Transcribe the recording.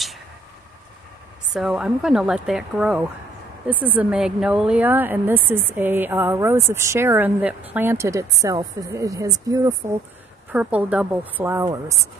So I'm going to let that grow. This is a magnolia, and this is a Rose of Sharon that planted itself. It has beautiful purple double flowers.